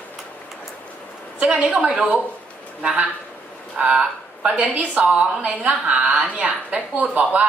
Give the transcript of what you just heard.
ซึ่งอันนี้ก็ไม่รู้นะฮะ ประเด็นที่สองในเนื้อหาเนี่ยได้พูดบอกว่า